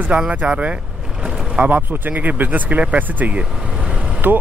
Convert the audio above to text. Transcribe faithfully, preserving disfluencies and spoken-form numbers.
डालना चाह रहे हैं। अब आप सोचेंगे कि बिजनेस के लिए पैसे चाहिए, तो।